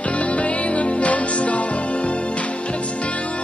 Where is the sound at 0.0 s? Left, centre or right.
Left.